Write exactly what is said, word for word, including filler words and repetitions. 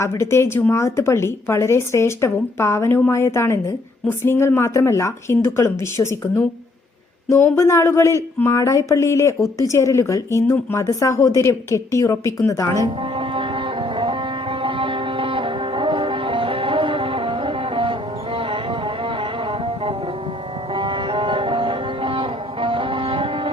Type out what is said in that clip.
അവിടുത്തെ ജുമാഅത്ത് പള്ളി വളരെ ശ്രേഷ്ഠവും പാവനവുമായതാണെന്ന് മുസ്ലിങ്ങൾ മാത്രമല്ല ഹിന്ദുക്കളും വിശ്വസിക്കുന്നു. നോമ്പ് നാളുകളിൽ മാടായിപ്പള്ളിയിലെ ഒത്തുചേരലുകൾ ഇന്നും മതസാഹോദര്യം കെട്ടിയുറപ്പിക്കുന്നതാണ്.